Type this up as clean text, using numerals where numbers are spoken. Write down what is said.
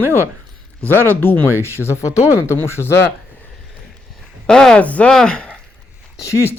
Нива. Зараз думаю, що за Фотона, тому що за 6.